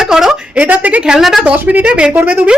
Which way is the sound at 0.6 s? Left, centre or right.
Right.